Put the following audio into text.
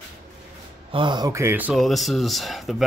Okay, so this is the